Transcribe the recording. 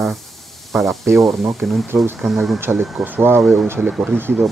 para peor, ¿no? Que no introduzcan algún chaleco suave o un chaleco rígido.